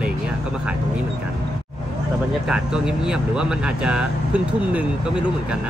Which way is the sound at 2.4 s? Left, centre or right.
Centre.